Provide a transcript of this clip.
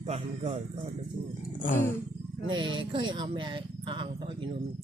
Pah mgol, pah mgol. Nè, khơi a me a ang to inum.